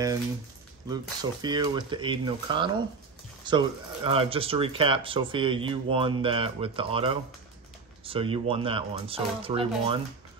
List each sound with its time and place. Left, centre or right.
0.8 s speech: centre